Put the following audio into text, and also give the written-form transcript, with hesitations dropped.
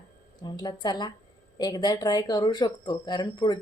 म्हटलं चला एकदा ट्राय करू शकतो, कारण पुढ.